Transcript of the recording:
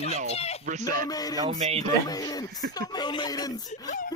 No. Reset. No maidens. No maidens. No maidens. No maidens.